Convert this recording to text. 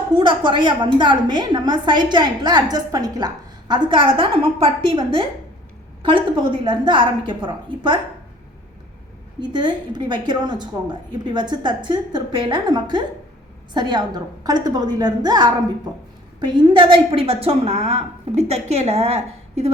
கூட குறைய வந்தாலுமே நம்ம சைட் ஜாயிண்ட்டில் அட்ஜஸ்ட் பண்ணிக்கலாம். அதுக்காக தான் நம்ம பட்டி வந்து கழுத்து பகுதியிலேருந்து ஆரம்பிக்க போகிறோம். இப்போ இது இப்படி வைக்கிறோன்னு வச்சுக்கோங்க. இப்படி வச்சு தச்சு திருப்பையில் நமக்கு சரியாக வந்துடும். கழுத்து பகுதியிலேருந்து ஆரம்பிப்போம். இப்போ இந்த இதை இப்படி வச்சோம்னா இப்படி தைக்கையில் இது.